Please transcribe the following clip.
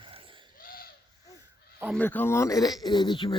Amerikanların elə elədiyi kimi.